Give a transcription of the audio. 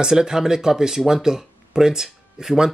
Select how many copies you want to print. If you want